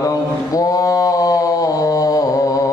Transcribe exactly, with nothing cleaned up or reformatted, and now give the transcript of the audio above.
الضالين.